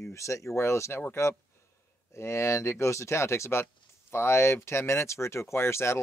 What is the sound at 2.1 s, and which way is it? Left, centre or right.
Speech, left.